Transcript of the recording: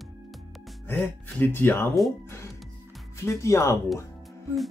Hä? Flittiamo? Flittiamo.